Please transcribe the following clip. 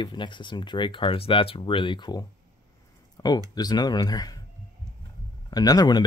Next to some Drake cards. That's really cool. Oh, there's another one in there. Another one.